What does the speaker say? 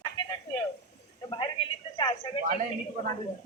ठेव. तर बाहेर गेली तर सगळे.